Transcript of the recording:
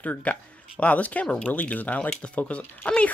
Wow, this camera really does not like to focus. I mean,